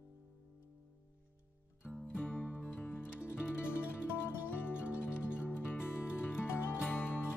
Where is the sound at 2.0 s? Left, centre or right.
Left.